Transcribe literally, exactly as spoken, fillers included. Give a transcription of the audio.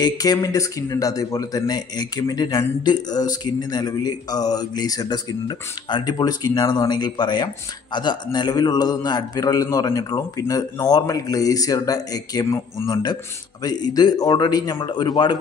A K എമ്മിന്റെ സ്കിന്നുണ്ട്. അതേപോലെ തന്നെ എ കെ എമ്മിന്റെ രണ്ട് സ്കിന്ന് നിലവിൽ ഗ്ലേസിയറുടെ സ്കിന്നുണ്ട്. അടിപൊളി സ്കിന്നാണെന്ന് വേണമെങ്കിൽ പറയാം. അത് നിലവിലുള്ളതൊന്ന് അഡ്മിറൽ എന്ന് പറഞ്ഞിട്ടുള്ളൂ, പിന്നെ നോർമൽ ഗ്ലേസിയറുടെ A K M ഒന്നുണ്ട്. അപ്പോൾ ഇത് ഓൾറെഡി നമ്മൾ ഒരുപാട്.